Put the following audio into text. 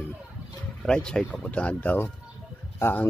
Right side papuntang Agdao. Ang